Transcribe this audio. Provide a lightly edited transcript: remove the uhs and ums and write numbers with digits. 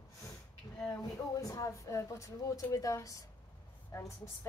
We always have a bottle of water with us and some spare.